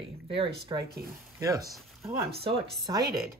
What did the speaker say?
Very striking. Yes. Oh, I'm so excited.